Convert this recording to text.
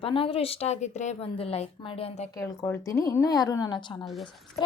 ಏನಾದರೂ ಇಷ್ಟ ಆಗಿದ್ದರೆ ಒಂದು ಲೈಕ್ ಮಾಡಿ ಅಂತ ಕೇಳ್ಕೊಳ್ತೀನಿ. ಇನ್ನೂ ಯಾರು ನನ್ನ ಚಾನಲ್ಗೆ ಸಬ್ಸ್ಕ್ರೈಬ್.